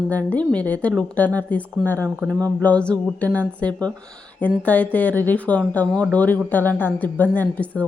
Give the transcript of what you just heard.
ఉందండి. మీరైతే loop Turner తీసుకున్నారనుకోండి, మనం బ్లౌజ్ కుట్టినంతసేపు ఎంత అయితే రిలీఫ్గా ఉంటామో డోరీ కుట్టాలంటే అంత ఇబ్బంది అనిపిస్తుంది.